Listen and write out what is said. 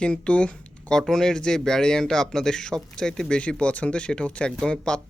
কিন্তু কটনের যে ভ্যারিয়েন্টটা আপনাদের সবচাইতে বেশি পছন্দের সেটা হচ্ছে একদমই পাতলা।